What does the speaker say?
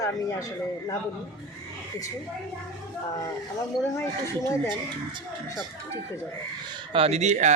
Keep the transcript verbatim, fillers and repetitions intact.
আমি আসলে না বলি কিছু। আহ, আমার মনে হয় একটু সময় দেন, সব ঠিক হয়ে যাবে। আহ, দিদি।